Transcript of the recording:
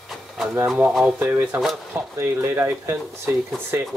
And then what I'll do is I'm going to pop the lid open so you can see it.